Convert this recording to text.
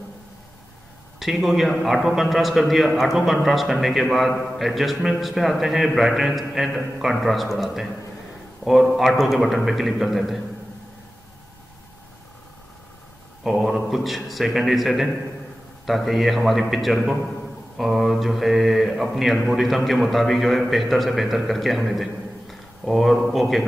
ठीक हो गया, ऑटो कंट्रास्ट कर दिया। ऑटो कंट्रास्ट करने के बाद एडजस्टमेंट्स पे आते हैं, brightness and contrast पर आते हैं और ऑटो के बटन पे क्लिक कर देते हैं और कुछ सेकंड इसे दें ताकि ये हमारी पिक्चर को जो है अपनी एल्गोरिथम के मुताबिक जो है बेहतर से बेहतर करके हमें दे और ओके।